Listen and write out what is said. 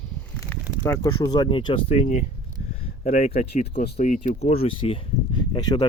Також у задній частині рейка чітко стоїть у кожусі. Якщо